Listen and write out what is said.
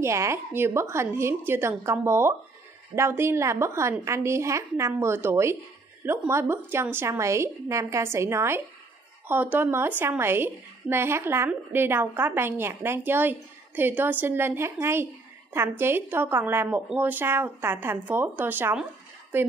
Giả nhiều bức hình hiếm chưa từng công bố. Đầu tiên là bức hình anh đi hát năm 10 tuổi, lúc mới bước chân sang Mỹ, nam ca sĩ nói: Hồi tôi mới sang Mỹ, mê hát lắm, đi đâu có ban nhạc đang chơi thì tôi xin lên hát ngay. Thậm chí tôi còn là một ngôi sao tại thành phố tôi sống. Vì